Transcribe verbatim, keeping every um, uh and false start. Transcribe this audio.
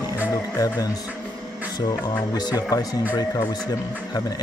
And Luke Evans. So um, we see a fight scene break out. We see them having an